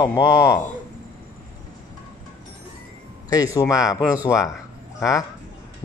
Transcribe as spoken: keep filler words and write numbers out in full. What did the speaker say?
么？可以输吗？不能输啊？啊？